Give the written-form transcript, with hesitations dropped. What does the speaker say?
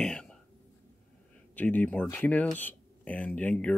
JD Martinez and Yangervis.